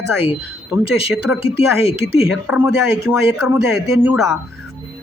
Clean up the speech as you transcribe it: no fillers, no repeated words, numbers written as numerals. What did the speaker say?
आहे. तुमचे क्षेत्र किती आहे, किती हेक्टरमध्ये आहे किंवा एकरमध्ये आहे ते निवडा.